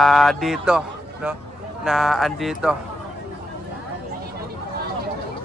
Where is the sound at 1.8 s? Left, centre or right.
Centre.